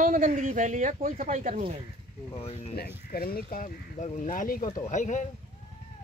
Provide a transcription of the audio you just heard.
में गंदगी फैली है, कोई सफाई कर्मी नहीं। कोई नहीं। कर्मी का नाली को तो है खैर।